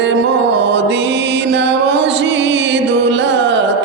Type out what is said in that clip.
মদিনাবাসী দুলা।